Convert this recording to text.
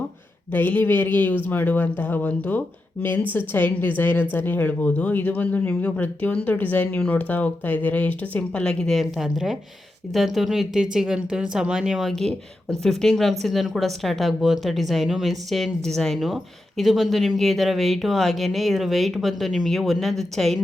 Daily ವೇರ್ಗೆ use ಮಾಡುವಂತಹ ಒಂದು men's chain design ಅಂತಲೇ ಹೇಳ್ಬೋದು. ಇದು ಬಂದು ನಿಮಗೆ ಪ್ರತಿಯೊಂದು ಡಿಸೈನ್ ನೀವು ನೋಡ್ತಾ ಹೋಗ್ತಾ ಇದ್ದೀರಾ, ಎಷ್ಟು ಸಿಂಪಲ್ ಆಗಿದೆ ಅಂತ ಅಂದರೆ, ಇದಂತೂ ಇತ್ತೀಚೆಗಂತೂ ಸಾಮಾನ್ಯವಾಗಿ ಒಂದು 15 ಗ್ರಾಮ್ಸಿಂದನೂ ಕೂಡ ಸ್ಟಾರ್ಟ್ ಆಗ್ಬೋದು design, men's chain design. ಇದು ಬಂದು ನಿಮಗೆ ಇದರ ವೆಯ್ಟು ಹಾಗೆಯೇ ಇದರ ವೆಯ್ಟ್ ಬಂದು ನಿಮಗೆ ಒಂದೊಂದು ಚೈನ್.